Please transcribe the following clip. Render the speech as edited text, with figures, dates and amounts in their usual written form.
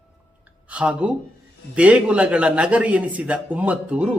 ಹಾಗೂ ದೇಗುಲಗಳ ನಗರಿ ಎನಿಸಿದ ಉಮ್ಮತ್ತೂರು.